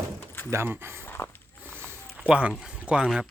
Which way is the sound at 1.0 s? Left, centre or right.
Left.